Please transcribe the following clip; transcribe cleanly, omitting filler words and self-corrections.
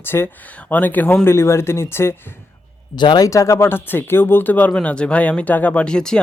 অনেকে হোম ডেলিভারিতে নিচ্ছে। যারাই টাকা পাঠাচ্ছে কেউ বলতে পারবে না যে ভাই আমি টাকা পাঠিয়েছি।